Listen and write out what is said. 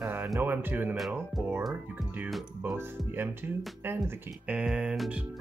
No M2 in the middle, or you can do both the M2 and the key. And